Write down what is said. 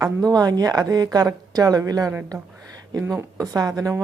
അന്ന് വാങ്ങിയ അതേ കറക്റ്റ് അളവിലാണ് കേട്ടോ ഇന്നും സാധനം.